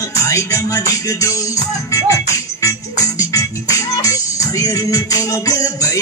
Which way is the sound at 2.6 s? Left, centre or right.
Left.